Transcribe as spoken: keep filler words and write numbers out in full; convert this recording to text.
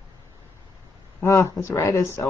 Oh, this red is so